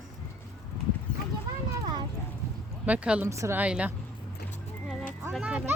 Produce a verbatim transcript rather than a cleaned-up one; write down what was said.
Acaba ne var? Bakalım sırayla. Evet, bakalım.